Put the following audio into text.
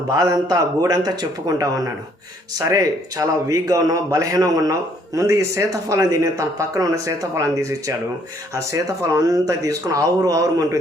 బాధ అంతా గూడంతా చెప్పుకుంటా ఉన్నాడు. సరే, చాలా వీక్గా ఉన్నావు, బలహీనంగా ఉన్నావు, ముందు ఈ సీతాఫలం తిని తన పక్కన ఉన్న సీతాఫలాన్ని తీసి ఇచ్చాడు. ఆ సీతాఫలం అంతా తీసుకుని ఆవురు ఆవురుమంటూ.